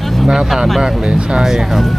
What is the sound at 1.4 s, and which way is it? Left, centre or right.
Speech, centre.